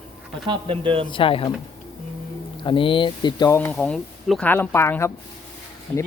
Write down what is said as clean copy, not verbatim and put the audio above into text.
เขาชอบเดิมๆ ใช่ครับ อันนี้ติดจองของลูกค้าลำปางครับ อันนี้